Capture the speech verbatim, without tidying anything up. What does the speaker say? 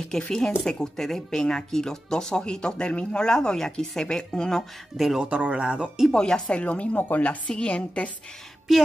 Es que fíjense que ustedes ven aquí los dos ojitos del mismo lado y aquí se ve uno del otro lado. Y voy a hacer lo mismo con las siguientes piezas.